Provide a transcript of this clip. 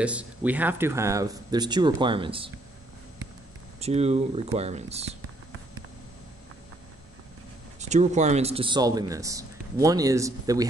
We have to have, there's two requirements. Two requirements. There's two requirements to solving this. One is that we